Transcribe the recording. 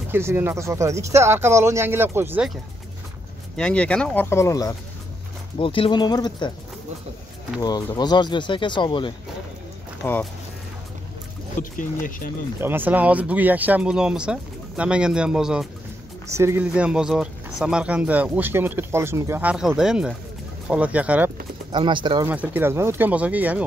Kelishilgan narxda sotiladi. Ikkita orqa balonni yangilab qo'yibsiz aka. Yangi ekan orqa balonlar. Bo'ldi, telefon nomeri bitta. Bo'ldi. Bozoringiz bersa aka, sog' bo'ling. Xo'p. O'tgan yakshanba. Masalan, hozir bugun yakshanba bo'lgan bo'lsa, Namanganda ham bozor, Sergelida ham bozor, Samarqandda, O'shga ham o'tib ketib qolishi mumkin. Har xilda endi. Holatga qarab almashtirib, almashtirib kelamiz. Men o'tgan bozorga kelganim yo'q.